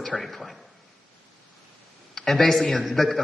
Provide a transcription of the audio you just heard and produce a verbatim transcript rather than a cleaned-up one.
Turning point. And basically, you know, the,